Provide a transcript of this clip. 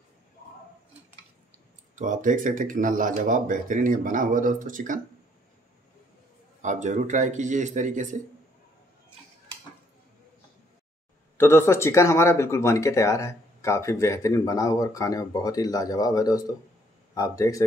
तो आप देख सकते हैं कितना लाजवाब बेहतरीन ये बना हुआ दोस्तों चिकन। आप ज़रूर ट्राई कीजिए इस तरीके से। तो दोस्तों चिकन हमारा बिल्कुल बन के तैयार है, काफ़ी बेहतरीन बना हुआ और खाने में बहुत ही लाजवाब है दोस्तों। आप देख सकते।